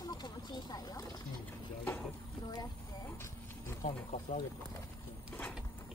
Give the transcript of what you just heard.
この子も小さいよ。うん、じゃああげて。どうやって？みかんのかすあげて。